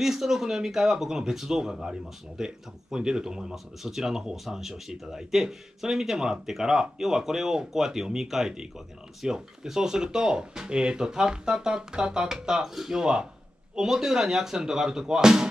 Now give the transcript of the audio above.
3ストロークの読み替えは僕の別動画がありますので、多分ここに出ると思いますので、そちらの方を参照していただいて、それ見てもらってから、要はこれをこうやって読み替えていくわけなんですよ。で、そうすると、タッタタッタタッタ、要は、表裏にアクセントがあるとこは、